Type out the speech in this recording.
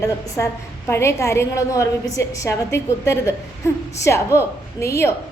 Sir, പഴയ കാര്യങ്ങളൊന്നും ഓർമ്മിപ്പിച്ച് ശവത്തിൽ കുത്തരുത്. ശവോ? നീയോ?